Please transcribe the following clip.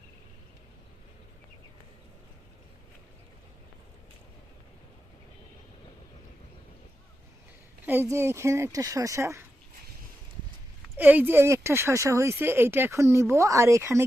এই যে এখানে একটা শশা, এই যে এই একটা শশা হয়েছে, এইটা এখন নিব। আর এখানে।